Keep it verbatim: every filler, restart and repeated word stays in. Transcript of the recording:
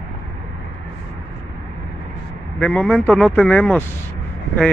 De momento no tenemos. Eh,